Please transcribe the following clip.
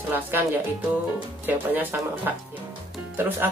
Jelaskan, yaitu jawabannya sama Pak. Terus.